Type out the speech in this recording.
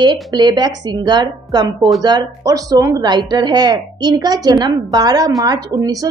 एक playback singer, composer और song writer है। इनका जन्म 12 मार्च 1900।